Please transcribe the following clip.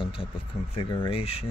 Some type of configuration.